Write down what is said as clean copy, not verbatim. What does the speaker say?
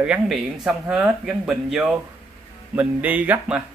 Gắn điện xong hết, gắn bình vô. Mình đi gấp mà.